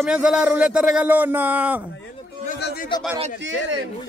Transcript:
Comienza la ruleta regalona. Necesito para Chile.